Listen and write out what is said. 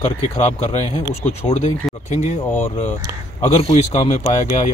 करके ख़राब कर रहे हैं उसको छोड़ दें, क्यों रखेंगे, और अगर कोई इस काम में पाया गया।